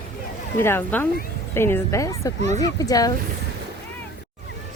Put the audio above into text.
Birazdan denizde supumuzu yapacağız.